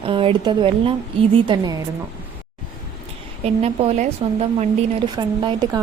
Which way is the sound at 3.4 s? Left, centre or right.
Right.